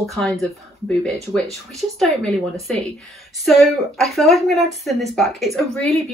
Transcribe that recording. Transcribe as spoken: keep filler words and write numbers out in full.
Kinds of boobage, which we just don't really want to see. So I feel like I'm gonna have to send this back. It's a really